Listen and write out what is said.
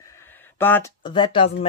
But that doesn't matter.